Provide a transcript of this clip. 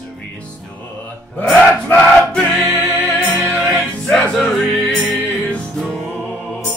Store. At my beer accessory store.